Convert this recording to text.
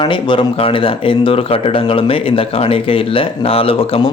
காணி வெறும் காணி தான், எந்த ஒரு கட்டிடங்களுமே இந்த காணிக்கு இல்லை. நாலு பக்கமும்.